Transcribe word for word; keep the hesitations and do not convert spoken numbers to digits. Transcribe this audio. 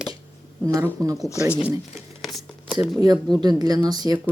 На рахунок України. Це буде для нас як.